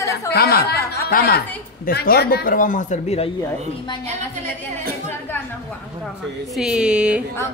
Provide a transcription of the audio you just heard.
Cama, cama. De estorbo, pero vamos a servir ahí a él. Sí, mañana sí le tiene que echar ganas, Juan. Sí.